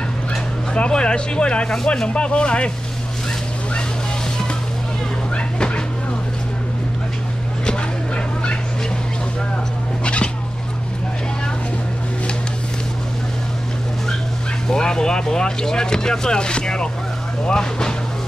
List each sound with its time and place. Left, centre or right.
0.7 s speech: left
10.0 s fowl: left
14.7 s speech: centre